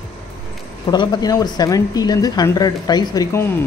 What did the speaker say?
டோட்டலாக பார்த்தீங்கன்னா ஒரு 70லேருந்து 100 ஃப்ரைஸ் வரைக்கும்.